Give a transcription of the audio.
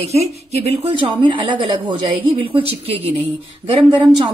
देखें ये बिल्कुल चाउमीन अलग अलग हो जाएगी, बिल्कुल चिपकेगी नहीं। गरम गरम चाउमीन।